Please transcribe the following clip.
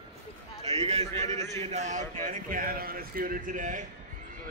Are you guys ready to see a dog and a cat on a scooter today?